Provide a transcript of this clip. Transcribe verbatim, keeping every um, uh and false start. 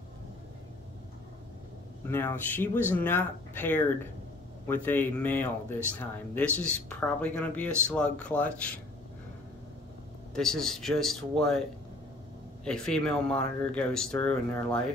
Now, she was not paired with a male this time. This is probably gonna be a slug clutch. This is just what a female monitor goes through in their life.